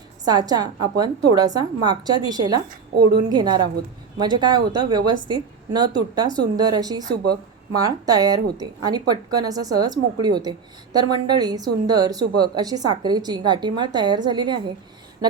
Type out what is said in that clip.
साचा आपण थोडासा मागच्या दिशेला ओढून घेणार आहोत, म्हणजे काय होतं, व्यवस्थित न तुटता सुंदर अशी सुबक माळ तयार होते आणि पटकन असं सहज मोकळी होते. तर मंडळी, सुंदर सुबक अशी साखरेची गाठीमाळ तयार झालेली आहे.